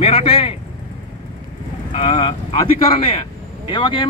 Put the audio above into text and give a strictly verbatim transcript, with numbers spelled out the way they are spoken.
මේ රටේ අධිකරණය, ඒ වගේම.